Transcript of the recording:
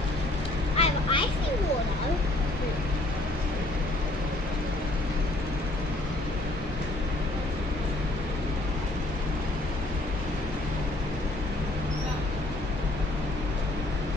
I have icy water.